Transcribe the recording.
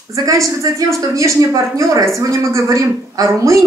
Заканчивается тем, что внешние партнеры, а сегодня мы говорим о Румынии,